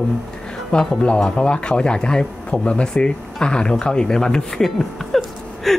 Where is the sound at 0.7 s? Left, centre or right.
Left.